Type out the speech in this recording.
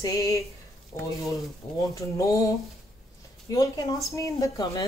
Say or you'll want to know, you all can ask me in the comments.